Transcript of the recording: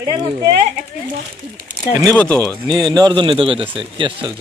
নিব তো, নেওয়ার জন্যই তো কইতেছে। কি আশ্চর্য।